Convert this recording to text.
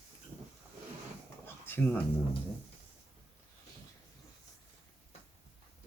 확 티는 안 나는데.